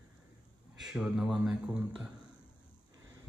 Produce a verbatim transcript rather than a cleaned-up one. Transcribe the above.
Еще одна ванная комната.